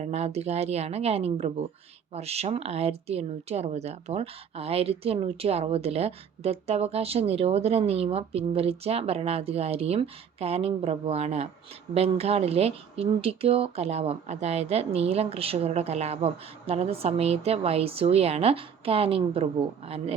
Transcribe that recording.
ഭരണാധികാരിയാണ് Canning പ്രഭു. വർഷം 1860. അപ്പോൾ 1860-ൽ ദത്തവകാശ നിരോധന നിയമം പിൻവലിച്ച ഭരണാധികാരിയും കാനിങ് പ്രഭുവാണ്. ബംഗാളിലെ ഇൻഡിഗോ കലാപം, അതായത് നീലം കർഷകരുടെ കലാപം നടന്ന സമയത്തെ വൈസ്രോയിയാണ് കാനിങ് പ്രഭു.